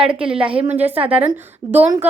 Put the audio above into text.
Add केलेलं आहे, म्हणजे साधारण 2 कप.